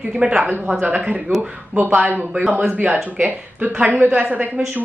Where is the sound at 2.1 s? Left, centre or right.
Right.